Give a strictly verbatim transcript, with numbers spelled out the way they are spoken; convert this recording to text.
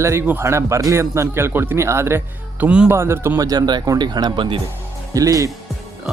ಎಲ್ಲರಿಗೂ ಹಣ ಬರಲಿ ಅಂತ ನಾನು ಕೇಳ್ಕೊಳ್ತೀನಿ. ಆದರೆ ತುಂಬ ಅಂದರೆ ತುಂಬ ಜನರ ಅಕೌಂಟಿಗೆ ಹಣ ಬಂದಿದೆ ಇಲ್ಲಿ.